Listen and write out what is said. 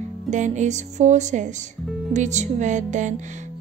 Then his forces, which were then